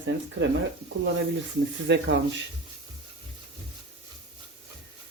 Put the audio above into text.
Krema kullanabilirsiniz. Size kalmış.